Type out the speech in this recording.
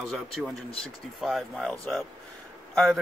Up, 265 miles up. Either.